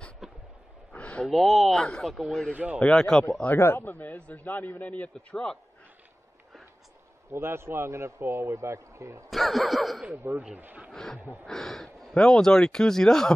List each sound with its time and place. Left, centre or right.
0.2 s a sound: centre
0.9 s a sound: centre
1.3 s speech: centre
2.5 s speech: right
2.8 s speech: centre
3.5 s a man's voice: left
5.1 s speech: centre
7.3 s speech: right
9.3 s speech: centre
10.1 s speech: right
10.6 s speech: right
10.9 s speech: centre